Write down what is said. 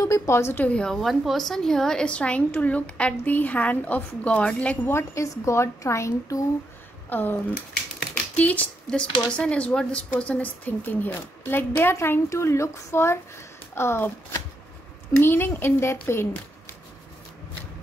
To be positive here. One person here is trying to look at the hand of God, like what is God trying to teach this person is what this person is thinking here. Like they are trying to look for meaning in their pain.